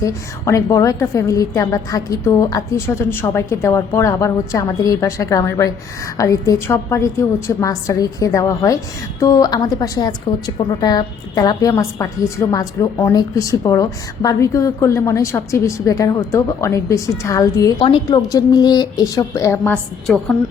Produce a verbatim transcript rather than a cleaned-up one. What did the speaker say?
অনেক বড় একটা ফ্যামিলিতে আমরা থাকি, তো আত্মীয় স্বজন সবাইকে দেওয়ার পর আবার হচ্ছে আমাদের এই বাসা গ্রামের বাড়িতে সব বাড়িতে হচ্ছে মাছটা রেখে দেওয়া হয়। তো আমাদের বাসায় আজকে হচ্ছে পনেরোটা তেলাপিয়া মাছ পাঠিয়েছিল। মাছগুলো অনেক বেশি বড়, বারবিকিউ করলে মনে হয় সবচেয়ে বেশি বেটার হতো, অনেক বেশি ঝাল দিয়ে। অনেক লোকজন মিলে এসব মাছ যখন।